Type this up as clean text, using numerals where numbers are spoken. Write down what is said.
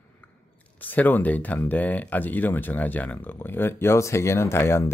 새로운 데이터인데 아직 이름을 정하지 않은 거고, 요 세 개는 다이안.